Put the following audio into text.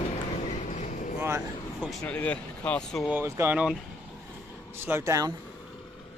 Right, fortunately the car saw what was going on, slowed down.